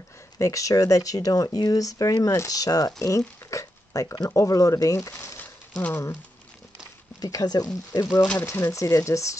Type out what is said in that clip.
Make sure that you don't use very much ink, like an overload of ink, because it will have a tendency to just